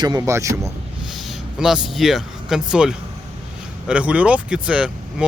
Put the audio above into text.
Що ми бачимо? У нас є консоль регулювання, це